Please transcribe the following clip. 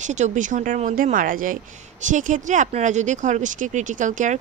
সে 24 ঘন্টার মধ্যে মারা যায়। সেক্ষেত্রে আপনারা যদি খরগোশকে ক্রিটিক্যাল কেয়ার